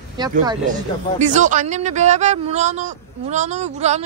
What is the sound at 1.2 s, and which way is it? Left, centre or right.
A man's voice, right.